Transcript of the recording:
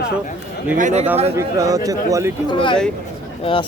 বিভিন্ন দামে বিক্রয় হচ্ছে কোয়ালিটি অনুযায়ী।